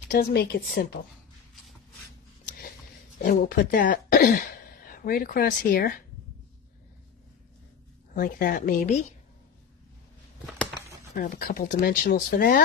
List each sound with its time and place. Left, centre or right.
0.1 s speech: left
3.2 s speech: left
8.1 s speech: left
11.1 s speech: left